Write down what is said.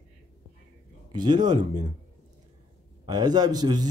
Güzel oğlum benim. Ayaz abisi.